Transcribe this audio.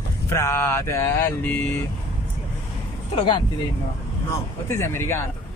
Fratelli. Tu lo canti l'inno? No. O te sei americano?